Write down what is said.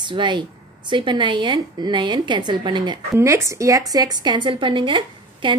Y. So இப்போ 9 9 cancel பண்ணுங்க. Next X X cancel பண்ணுங்க.